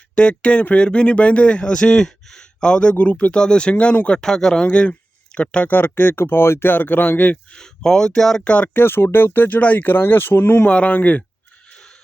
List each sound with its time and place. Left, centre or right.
0.2 s a man's voice: left
4.2 s speech: centre
4.6 s speech: left
5.7 s speech: left
7.5 s speech: centre
8.4 s a man's voice: left
8.7 s speech: left
10.7 s a man's voice: left